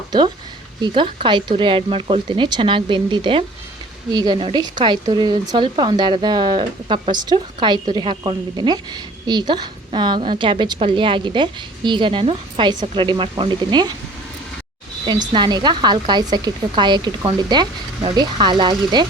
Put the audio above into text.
ಈಗ ಕಾಯಿ ತುರಿ ಆ್ಯಡ್ ಮಾಡ್ಕೊಳ್ತೀನಿ. ಚೆನ್ನಾಗಿ ಬೆಂದಿದೆ. ಈಗ ನೋಡಿ, ಕಾಯಿ ತುರಿ ಒಂದು ಸ್ವಲ್ಪ, ಒಂದು ಅರ್ಧ ಕಪ್ಪಷ್ಟು ಕಾಯಿ ತುರಿ ಹಾಕ್ಕೊಂಡಿದ್ದೀನಿ. ಈಗ ಕ್ಯಾಬೇಜ್ ಪಲ್ಯ ಆಗಿದೆ. ಈಗ ನಾನು ಪಾಯಸಕ್ಕೆ ರೆಡಿ ಮಾಡ್ಕೊಂಡಿದ್ದೀನಿ. ಫ್ರೆಂಡ್ಸ್, ನಾನೀಗ ಹಾಲು ಕಾಯಕ್ಕೆ ಇಟ್ಕೊಂಡಿದ್ದೆ. ನೋಡಿ, ಹಾಲಾಗಿದೆ.